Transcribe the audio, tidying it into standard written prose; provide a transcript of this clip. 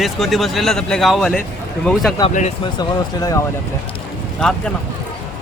डेस्कवरती बसलेले आहेत आपल्या गाववाले. तुम्ही बघू शकता, आपल्या डेस्कमध्ये समोर बसलेल्या गाववाले आपल्या. राहत का ना.